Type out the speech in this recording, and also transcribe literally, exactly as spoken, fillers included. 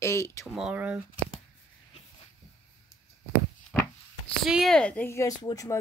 eight tomorrow. So yeah, thank you guys for watching my